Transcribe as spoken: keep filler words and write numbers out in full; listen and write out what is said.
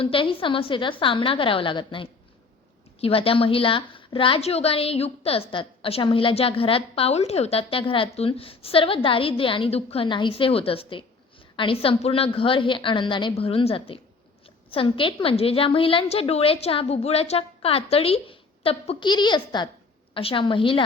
कोणत्याही समस्येचा सामना करावा लागत नाही किंवा त्या महिला राजयोगाने युक्त असतात. अशा महिला ज्या घरात पाऊल ठेवतात त्या घरातून सर्व दारिद्र्य आणि दुःख नाहीसे होत असते आणि संपूर्ण घर हे आनंदाने भरून जाते. संकेत म्हणजे ज्या महिलांच्या डोळ्याच्या बुबुळाच्या कातडी तपकिरी असतात अशा महिला.